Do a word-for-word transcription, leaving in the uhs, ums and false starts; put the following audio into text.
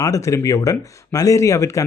நாடு திரும்பியவுடன் மலேரியாவிற்கான.